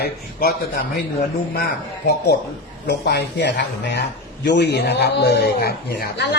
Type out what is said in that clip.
ก็จะทำให้เนื้อนุ่มมาก พอกดลงไปเนี่ยครับเห็นไหมฮะยุ่ยนะครับเลยครับเนี่ยครับ ละ